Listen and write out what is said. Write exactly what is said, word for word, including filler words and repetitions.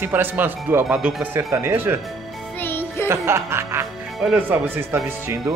Parece uma, uma dupla sertaneja? Sim. Olha só, você está vestindo.